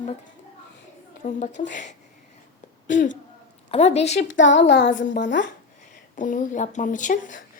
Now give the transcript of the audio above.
Bakın. Bakın. Ama 5 ip daha lazım bana. Bunu yapmam için.